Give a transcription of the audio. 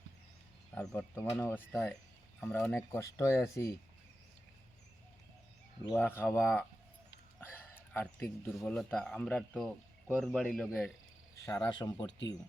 আর বর্তমান অবস্থায় আমরা অনেক কষ্টই আছি, রুয়া খাওয়া, আর্থিক দুর্বলতা। আমরা তো ঘর বাড়ি লগে সারা সম্পত্তিও।